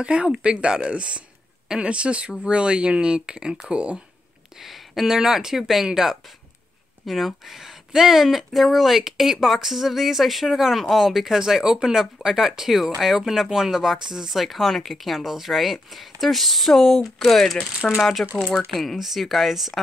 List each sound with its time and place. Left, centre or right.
0.0 s speech: right
4.6 s speech: centre
18.2 s speech: left
18.7 s speech: centre